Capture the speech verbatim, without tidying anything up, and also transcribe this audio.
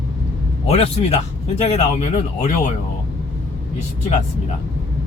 어렵습니다. 현장에 나오면은 어려워요. 이게 쉽지가 않습니다.